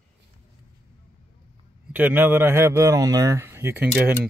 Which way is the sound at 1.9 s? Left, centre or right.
Centre.